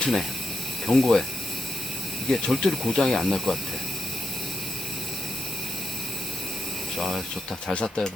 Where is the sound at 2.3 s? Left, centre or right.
Centre.